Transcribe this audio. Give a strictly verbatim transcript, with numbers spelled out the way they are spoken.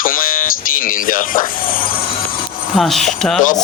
সময় তিন দিন যা। পাঁচটা। সব।